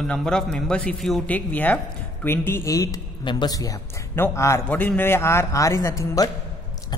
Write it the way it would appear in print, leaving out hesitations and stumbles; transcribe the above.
Number of members, if you take, we have 28 members we have. Now R, what is meant by R? R is nothing but